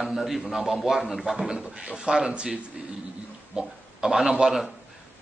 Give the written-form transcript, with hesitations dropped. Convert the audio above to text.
Antananarivo, namboamboarina ny vakoka natao farany tsy bon anamboarina.